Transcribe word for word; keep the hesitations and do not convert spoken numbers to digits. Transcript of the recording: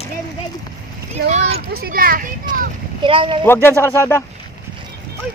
Nahulog po sila. Kailangan Huwag dyan sa kalsada.